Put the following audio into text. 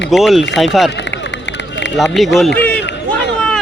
Goal Saifar, lovely goal.